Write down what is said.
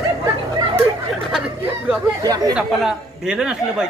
ते आपल्या सापाला भेलं नसलं पाहिजे.